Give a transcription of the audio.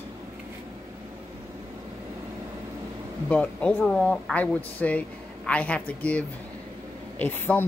But overall, I would say I have to give a thumbs